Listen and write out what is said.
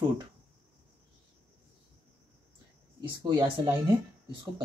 Fruit, इसको ऐसा line है, इसको।